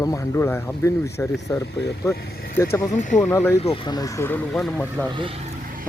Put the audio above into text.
मांडूळ आहे, हा बिनविषारी सर्प येतोय, त्याच्यापासून कोणालाही धोका नाही सोडून वनमधला आहे.